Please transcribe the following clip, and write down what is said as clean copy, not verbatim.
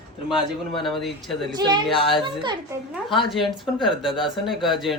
तर माझी पण मनामध्ये इच्छा झाली, तर मी आज करतात ना? हा, जेंट्स पण करतात, असं नाही का. जेंट्स.